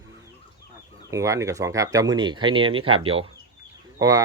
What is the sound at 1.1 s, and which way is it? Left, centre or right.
Speech, centre.